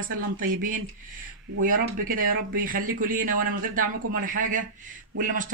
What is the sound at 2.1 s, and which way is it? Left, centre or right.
Speech, right.